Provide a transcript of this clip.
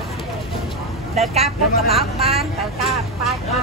ត្រូវការពុកកបោបានត្រូវការប៉ាច់។